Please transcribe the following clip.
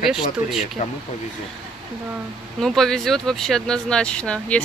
Две штучки. Кому повезет. Да. Ну, повезет вообще однозначно.